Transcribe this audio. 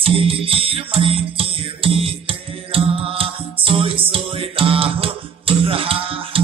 Soi soi la ho.